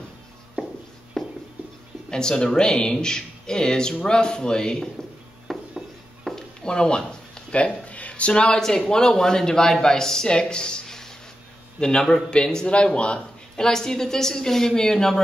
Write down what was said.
And so the range is roughly 101, okay? So now I take 101 and divide by 6, the number of bins that I want, and I see that this is going to give me a number